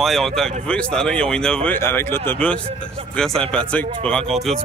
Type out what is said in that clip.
Ouais, ils ont arrivé cette année, ils ont innové avec l'autobus. C'est très sympathique, tu peux rencontrer du